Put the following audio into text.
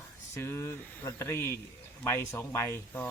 ซื้อลอตเตอรี่ใบสองใบก็